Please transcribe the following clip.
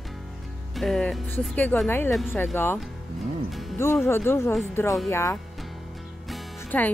Wszystkiego najlepszego. Dużo, dużo zdrowia, szczęścia.